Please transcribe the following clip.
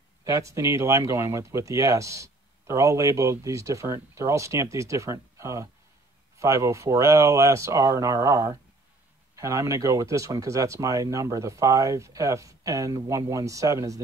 That's the needle I'm going with the S. They're all labeled these different, they're all stamped these different 504L, S, R, and RR. And I'm going to go with this one because that's my number. The 5FN117 is the